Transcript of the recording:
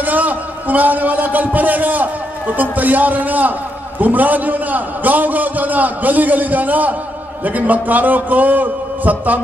तुम्हें आने वाला कल पड़ेगा, तो तुम तैयार रहना, गुमराह नहीं होना, गांव गांव जाना, गली गली जाना, लेकिन मक्कारों को सत्ता।